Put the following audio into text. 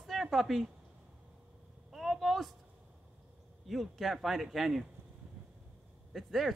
There, puppy. Almost. You can't find it, can you? It's there.